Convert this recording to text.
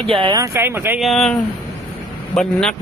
Về á, cái mà cái bình.